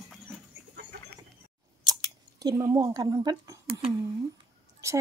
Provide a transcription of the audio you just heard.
กินมะม่วงกันเพื่อนๆ